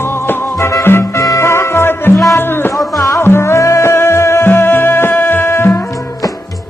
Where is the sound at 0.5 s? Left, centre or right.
Left.